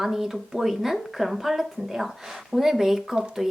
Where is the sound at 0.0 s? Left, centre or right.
Centre.